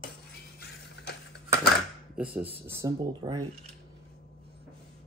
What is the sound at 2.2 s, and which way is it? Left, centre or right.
Speech, centre.